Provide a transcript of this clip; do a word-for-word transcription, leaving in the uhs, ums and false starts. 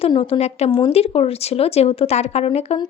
নতুন একটা মন্দির করেছিল, যেহেতু তার কারণে কারণ।